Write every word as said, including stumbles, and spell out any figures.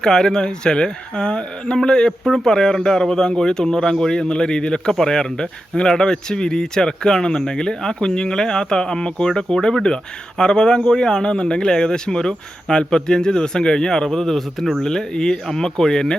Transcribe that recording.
കാര്യം എന്ന് വെച്ചാൽ, നമ്മൾ എപ്പോഴും പറയാറുണ്ട് അറുപതാം കോഴി തൊണ്ണൂറാം കോഴി എന്നുള്ള രീതിയിലൊക്കെ പറയാറുണ്ട്. നിങ്ങൾ അട വെച്ച് വിരിയിച്ചിറക്കുകയാണെന്നുണ്ടെങ്കിൽ ആ കുഞ്ഞുങ്ങളെ ആ ത അമ്മക്കോഴിയുടെ കൂടെ വിടുക. അറുപതാം കോഴി ആണെന്നുണ്ടെങ്കിൽ ഏകദേശം ഒരു നാൽപ്പത്തിയഞ്ച് ദിവസം കഴിഞ്ഞ് അറുപത് ദിവസത്തിനുള്ളിൽ ഈ അമ്മക്കോഴി തന്നെ.